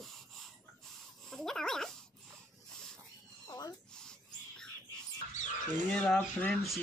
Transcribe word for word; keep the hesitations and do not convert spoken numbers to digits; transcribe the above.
तो ये रहा फ्रेंड्स।